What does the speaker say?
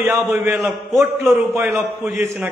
50,000 కోట్ల రూపాయలు అప్పు చేసిన.